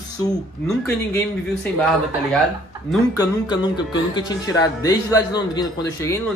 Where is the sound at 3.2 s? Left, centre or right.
Centre.